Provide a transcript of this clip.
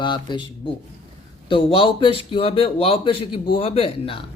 বা পেশ বু। তো ওয়াও পেশ কি হবে? ওয়াও পেশে কি বু হবে? না।